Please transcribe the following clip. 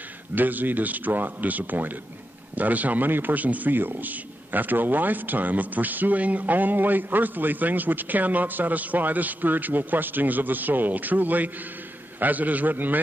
Dizzy, distraught, disappointed. That is how many a person feels after a lifetime of pursuing only earthly things which cannot satisfy the spiritual questings of the soul. Truly, as it is written,